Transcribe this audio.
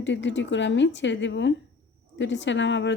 দুটি দুটি করে আমি ছেড়ে দেব। দুটি ছাড়লাম, আবার।